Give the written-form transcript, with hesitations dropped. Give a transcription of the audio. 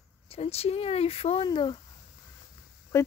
C'è un cigno là in fondo. Quel